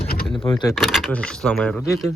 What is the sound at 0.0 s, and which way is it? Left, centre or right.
Vehicle, left.